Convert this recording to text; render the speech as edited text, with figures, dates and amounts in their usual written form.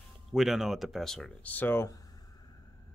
We don't know what the password is. So.